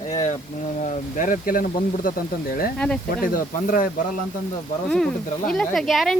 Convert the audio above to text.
ಬೇರೆ ಕೆಲೆನ ಬಂದ್ಬಿಡ್ತತ್ ಅಂತಂದೇಳಿ. ಅದೇ. ಬಟ್ ಇದು ಬಂದ್ರೆ ಬರಲ್ಲ ಅಂತಂದು ಭರವಸೆ ಕೊಟ್ಟಿದ್ರಲ್ಲ. ಇಲ್ಲ ಸರ್, ಗ್ಯಾರಂಟಿ.